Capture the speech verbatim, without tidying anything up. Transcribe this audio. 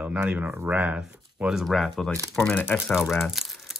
Not even a Wrath. Well, it is a Wrath, but like four mana Exile Wrath.